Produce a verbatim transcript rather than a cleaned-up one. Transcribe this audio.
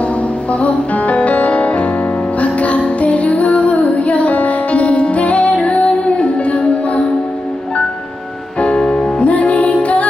わかってるよ、似てるんだもん。何か。